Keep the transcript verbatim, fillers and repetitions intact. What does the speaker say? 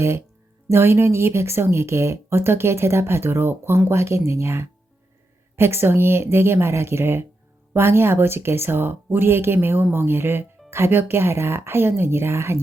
너희는 이 백성에게 어떻게 대답하도록 권고하겠느냐? 백성이 내게 말하기를 왕의 아버지께서 우리에게 매운 멍에를 가볍게 하라 하였느니라 하니.